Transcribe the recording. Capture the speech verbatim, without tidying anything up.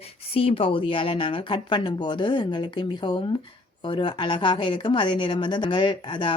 Seam பகுதியால் நாங்கள் cut பண்ணும்போது எங்களுக்கு மிகவும் ஒரு அழகாக இருக்கும். அதே நேரம் வந்து நாங்கள் அதாவது.